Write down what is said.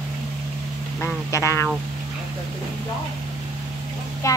Ba trà đào. Trà.